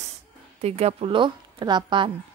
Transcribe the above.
38.